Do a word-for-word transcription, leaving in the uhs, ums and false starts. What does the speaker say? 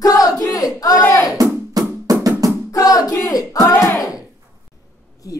Cocu, olé! Cocu, olé! Qui?